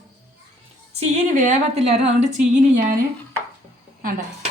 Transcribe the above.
ചീനി വേവത്തില്ലായിരുന്നു, അതുകൊണ്ട് ചീനി ഞാൻ വേണ്ട.